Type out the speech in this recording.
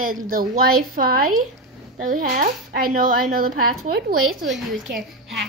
And the Wi-Fi that we have. I know the password. Wait, so the viewers can't hack.